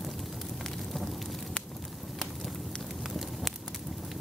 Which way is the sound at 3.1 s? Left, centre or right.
Centre.